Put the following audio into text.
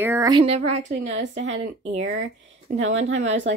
I never actually noticed it had an ear until one time I was like